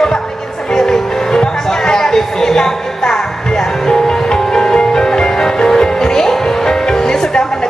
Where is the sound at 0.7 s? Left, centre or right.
Centre.